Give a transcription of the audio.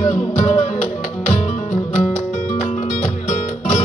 (no speech)